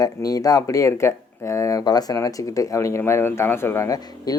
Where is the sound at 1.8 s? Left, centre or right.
Left.